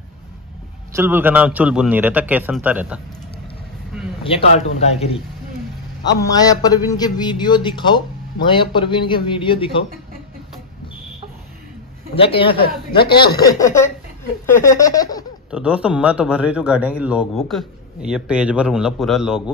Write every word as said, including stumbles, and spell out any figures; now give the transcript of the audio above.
चुलबुल का नाम चुलबुल नहीं रहता, कैसनता रहता। ये कार्टून का है खरी। अब माया परवीन के वीडियो दिखाओ, माया परवीन के वीडियो दिखाओ। जाके यहाँ से, जाके यहाँ से। तो दोस्तों मैं तो भर रही हूँ गाड़ियाँ की लॉग बुक, ये पेज भरूंगा पूरा लॉग बुक।